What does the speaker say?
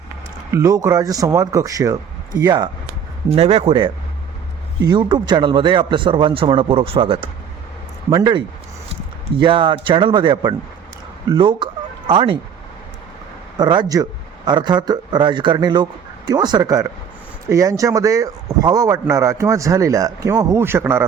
लोकराज संवाद कक्ष या नव्या कोऱ्या यूट्यूब चॅनलमध्ये आपलं सर्वांचं मनपूर्वक स्वागत. मंडळी, या चॅनलमध्ये आपण लोक आणि राज्य अर्थात राजकारणी लोक किंवा सरकार यांच्यामध्ये व्हावा वाटणारा किंवा झालेला किंवा होऊ शकणारा.